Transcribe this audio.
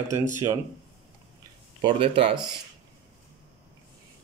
Atención por detrás.